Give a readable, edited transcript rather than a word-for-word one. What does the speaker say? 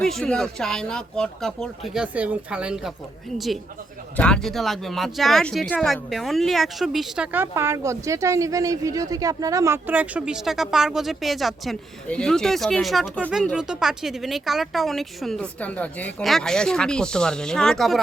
খুবই সুন্দর। চায়না কট কাপড়, ঠিক আছে, এবং ফালাইন কাপড়। যার যেটা লাগবে মাত্র 120 যার যেটা টাকা। লাগবে অনলি 120 টাকা পার গজ। যেটাই নেবেন এই ভিডিও থেকে আপনারা মাত্র 120 টাকা পার গজে পেয়ে যাচ্ছেন। এই যে দ্রুত চেকটা দেখেন, কত স্ক্রিনশট করবেন, সুন্দর। দ্রুত পাঠিয়ে দিবেন। এই কালারটা অনেক সুন্দর। স্ট্যান্ডার্ড, যে কোনো ভাইয়া শার্ট 120 করতে পারবেন এগুলো কাপড়।